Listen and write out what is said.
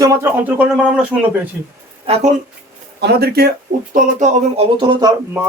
মাত্রা অন্তর্করণের মান আমরা 0 পেয়েছি। এখন আমাদেরকে উত্তলতা এবং অবতলতার মান।